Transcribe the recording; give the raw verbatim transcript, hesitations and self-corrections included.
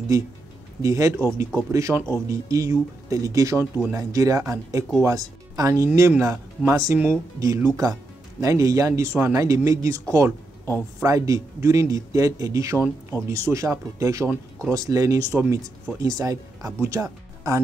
Dey the head of the cooperation of the E U delegation to Nigeria and ECOWAS, and im name na Massimo De Luca. Na im dey yarn this one, na im dey make this call on Friday during the third edition of the Social Protection Cross-Learning Summit for inside Abuja. And